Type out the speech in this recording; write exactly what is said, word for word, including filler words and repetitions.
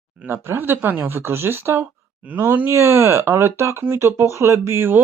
Naprawdę pan ją wykorzystał? No nie, ale tak mi to pochlebiło.